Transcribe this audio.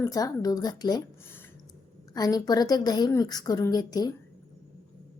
चमचा दूध घातले आणि परत एकदा हे मिक्स करून घेते.